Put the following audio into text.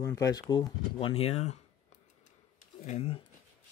1 5 screw, one here and.